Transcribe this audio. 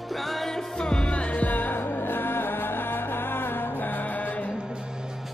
Running for my life.